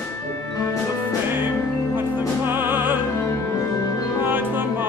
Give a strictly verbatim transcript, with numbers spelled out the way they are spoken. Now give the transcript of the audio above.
The fame and the girl and the